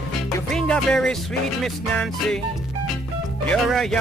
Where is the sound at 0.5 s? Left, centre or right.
Centre.